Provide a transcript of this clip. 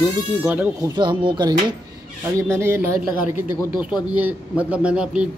जो भी चीज़ गार्डन को खूबसूरत हम वो करेंगे। अब ये मैंने ये लाइट लगा रखी है, देखो दोस्तों, अभी ये मतलब मैंने अपनी।